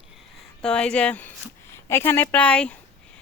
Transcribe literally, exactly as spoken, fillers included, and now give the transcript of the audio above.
তো এই যে এখানে প্রায়।